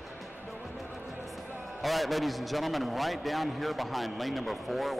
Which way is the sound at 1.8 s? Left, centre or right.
Centre.